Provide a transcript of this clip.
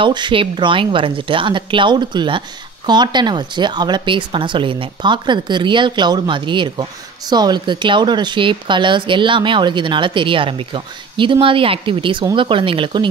Cloud shape drawing வரைஞ்சிட்டு அந்த க்ளவுடுக்குள்ளே காட்டனை வச்சு அவளை பேஸ்ட் பண்ண சொல்லியிருந்தேன். பார்க்குறதுக்கு ரியல் க்ளவுட் மாதிரியே இருக்கும். ஸோ அவளுக்கு க்ளவுடோட ஷேப், கலர்ஸ் எல்லாமே அவளுக்கு இதனால் தெரிய ஆரம்பிக்கும். இது மாதிரி ஆக்டிவிட்டீஸ் உங்கள் குழந்தைங்களுக்கும் நீங்கள்.